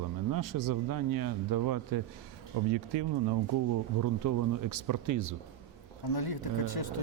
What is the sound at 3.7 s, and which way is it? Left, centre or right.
Speech, right.